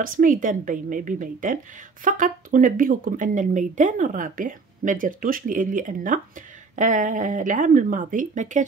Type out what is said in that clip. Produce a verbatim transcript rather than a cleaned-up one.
ميدان بميدان. فقط أنبهكم أن الميدان الرابع ما درتوش لأن آه العام الماضي ما كانش.